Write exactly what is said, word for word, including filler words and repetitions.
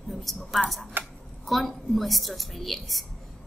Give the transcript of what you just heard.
Lo mismo pasa con nuestros relieves.